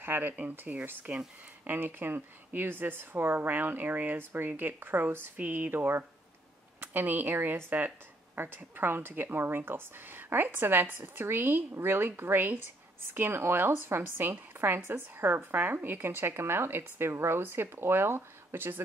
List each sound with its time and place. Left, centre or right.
0.0 s a woman's voice: right